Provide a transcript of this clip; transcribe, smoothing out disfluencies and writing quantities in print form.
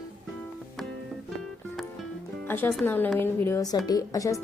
अशाच नवनवीन व्हिडिओसाठी अशाच.